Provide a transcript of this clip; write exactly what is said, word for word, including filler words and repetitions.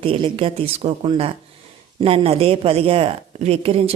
తేలిగ్గా తీసుకోకుండా నన్ను అదే పదిగా వెక్కిరించ.